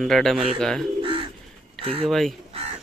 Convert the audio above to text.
100 ml का है, ठीक है भाई।